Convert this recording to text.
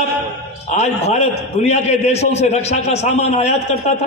आज भारत दुनिया के देशों से रक्षा का सामान आयात करता था।